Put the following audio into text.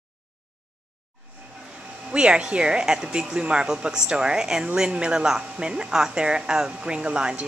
We are here at the Big Blue Marble Bookstore, and Lynn Miller-Loughman, author of Gringolandia,